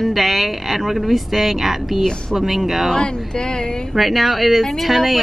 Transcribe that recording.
Day, and we're gonna be staying at the Flamingo. One day. Right now it is 10 a.m.